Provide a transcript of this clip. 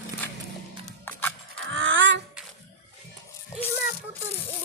Ah! Maputol.